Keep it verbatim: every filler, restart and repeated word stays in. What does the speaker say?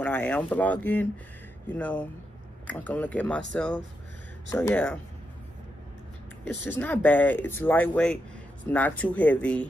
When I am vlogging, you know, I can look at myself. So yeah, it's just not bad. It's lightweight. It's not too heavy.